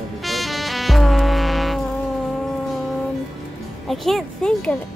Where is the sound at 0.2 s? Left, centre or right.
Centre.